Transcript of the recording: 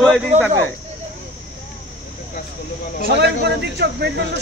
সবাই উপরের দিক চোখ, মেরুদণ্ড।